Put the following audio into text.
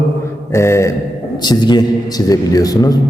Çizgi çizebiliyorsunuz.